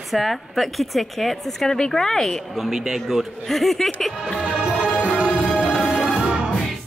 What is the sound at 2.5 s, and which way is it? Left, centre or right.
Speech, centre.